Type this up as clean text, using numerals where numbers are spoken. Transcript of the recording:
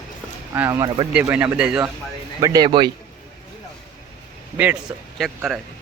હા, અમારા બર્થડે બોયના બધા જો, બર્થડે બોય બેટ ચેક કરે છે.